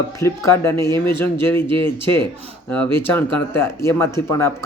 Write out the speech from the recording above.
Flipkart અને Amazon જેવી જે છે વેચાણ કરતા, એમાંથી પણ આપ.